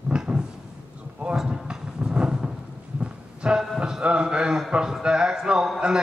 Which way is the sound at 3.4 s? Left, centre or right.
Centre.